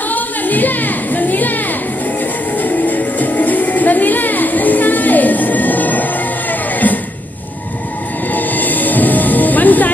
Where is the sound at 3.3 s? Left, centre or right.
Left.